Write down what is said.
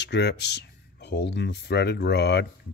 Grips holding the threaded rod.